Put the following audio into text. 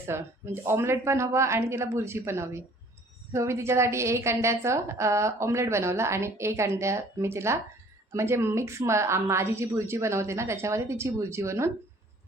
म्हणजे ऑमलेट पण हवं आणि तिला भुर्जी पण हवी. सो मी तिच्यासाठी एक अंड्याचं ऑमलेट बनवलं आणि एक अंड्या मी तिला म्हणजे मिक्स माझी जी भुर्जी बनवते ना, त्याच्यामध्ये तिची भुर्जी बनवून.